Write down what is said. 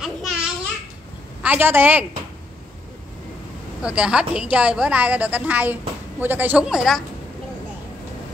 Anh hai á. Ai cho tiền? Rồi kìa, hết chuyện chơi, bữa nay được anh hai mua cho cây súng rồi đó.